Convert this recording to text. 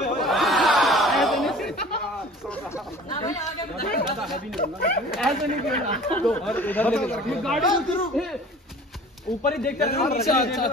ऐसे नहीं, ऐसे नहीं गिरना। तो और उधर लेके जाओ। ये गाड़ी ऊपर ही देखते रहना, नीचे।